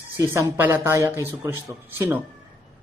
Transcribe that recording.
Nagsisampalataya kay Kristo? Sino?